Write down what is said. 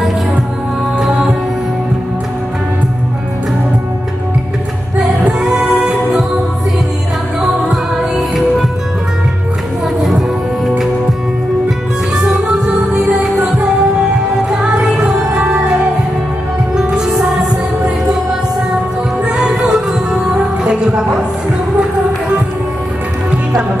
Vecchio amore, per me non finiranno mai quegli anni amari. Ci sono giorni dentro te da ricordare, ci sarà sempre il tuo passato nel futuro. Thank you, Kapos. Se non potrò capire. Kita.